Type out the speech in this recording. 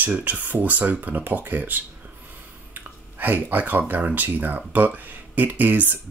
to force open a pocket. Hey, I can't guarantee that, but it is